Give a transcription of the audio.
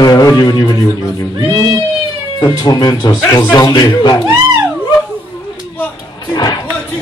And you, and you, and you, and you, and you, and you. The Tormentor Skull Zombie back. 1, 2, 1, 2.